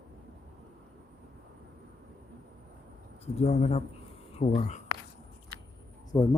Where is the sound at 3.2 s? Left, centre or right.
Left.